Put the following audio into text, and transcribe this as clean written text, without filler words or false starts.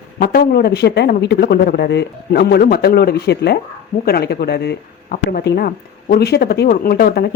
மற்றவங்களோட விஷயத்த நம்ம வீட்டுக்குள்ளே கொண்டு வரக்கூடாது. நம்மளும் மற்றவங்களோட விஷயத்தில் மூக்க நுழைக்கக்கூடாது. அப்புறம் பார்த்தீங்கன்னா, ஒரு விஷயத்தை பற்றி உங்கள்கிட்ட ஒருத்தவங்க.